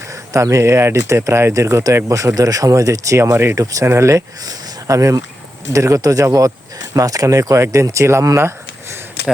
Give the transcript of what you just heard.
তা আমি এই আইডিতে প্রায় দীর্ঘত এক বছর ধরে সময় দিচ্ছি আমার ইউটিউব চ্যানেলে। আমি দীর্ঘত যাবৎ মাঝখানে কয়েকদিন ছিলাম না।